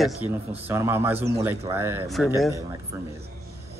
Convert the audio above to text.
Aqui não funciona, mas o moleque lá é firmeza. Moleque é firmeza.